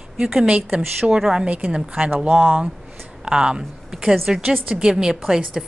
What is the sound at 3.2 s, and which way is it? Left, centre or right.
A woman's voice, centre.